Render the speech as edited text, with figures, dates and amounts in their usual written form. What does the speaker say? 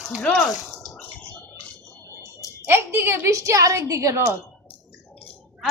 রোদ, একদিকে বৃষ্টি আর একদিকে রোদ।